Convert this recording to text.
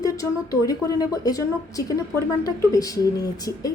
জন্য তৈরি করে নেব, এজন্য চিকেনের পরিমাণটা একটু বেশি নিয়েছি। এই।